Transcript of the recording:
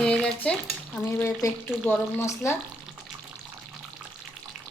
হয়ে গেছে। আমি এবার এতে একটু গরম মশলা।